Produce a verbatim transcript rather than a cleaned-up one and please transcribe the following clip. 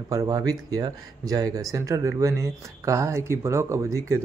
प्रभावित किया जाएगा। सेंट्रल रेलवे ने कहा है कि ब्लॉक अवधि के।